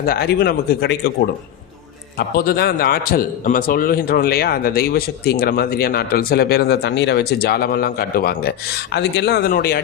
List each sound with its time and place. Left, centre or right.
0.0 s a man's voice: left
2.1 s a man's voice: left